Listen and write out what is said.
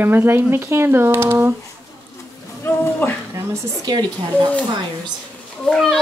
Grandma's lighting the candle. No. Grandma's a scaredy cat about fires.